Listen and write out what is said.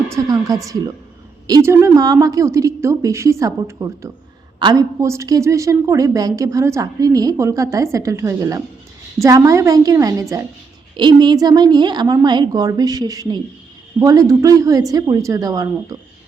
উচ্চাকাঙ্ক্ষা ছিল। এই জন্য মা আমাকে অতিরিক্ত বেশি সাপোর্ট করতো। আমি পোস্ট গ্র্যাজুয়েশন করে ব্যাংকে ভালো চাকরি নিয়ে কলকাতায় সেটেলড হয়ে গেলাম। জামাইও ব্যাংকের ম্যানেজার। এই মেয়ে জামাই নিয়ে আমার মায়ের গর্বের শেষ নেই। বলে দুটোই হয়েছে পরিচয় দেওয়ার মতো।